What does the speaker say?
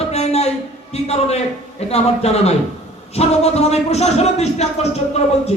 নেয় নাই কি কারণে এটা আমার জানা নাই। সর্বপ্রথম আমি প্রশাসনের দৃষ্টি আকর্ষণ করে বলছি।